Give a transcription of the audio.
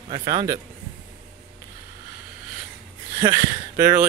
I found it. Barely.